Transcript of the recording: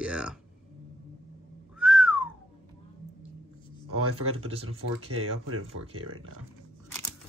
Yeah. Oh, I forgot to put this in 4K. I'll put it in 4K right now.